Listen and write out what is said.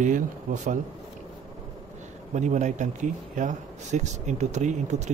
Bell व फल, बनी बनाई टंकी या 6x3x3।